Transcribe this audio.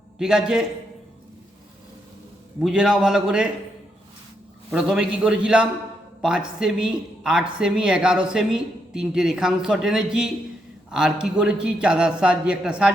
ঠিক আছে, বুঝে নাও ভালো করে। প্রথমে কি করেছিলাম? 5 semi, 8 semi, 11 semi তিনটে রেখাংশ টেনেছি। আর কি করেছি? চাঁদার সাহায্যে একটা।